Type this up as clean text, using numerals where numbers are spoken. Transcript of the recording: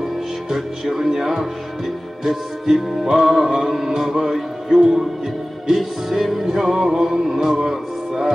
Черняшки, для Степанова Юрки и Семенова.